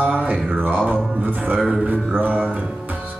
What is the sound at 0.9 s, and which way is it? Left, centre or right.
Speech, right.